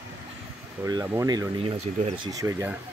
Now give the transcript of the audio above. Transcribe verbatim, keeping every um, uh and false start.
Con la mona y los niños haciendo ejercicio allá.